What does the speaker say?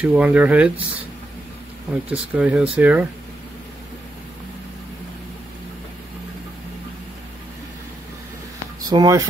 Two on their heads, like this guy has here. So my